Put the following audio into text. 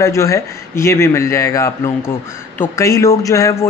जो है ये भी मिल जाएगा आप लोगों को। तो कई लोग जो है वो।